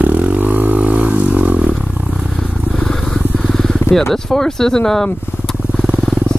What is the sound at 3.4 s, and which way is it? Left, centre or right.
Vehicle, centre.